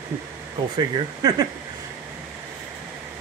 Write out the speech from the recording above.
Go figure.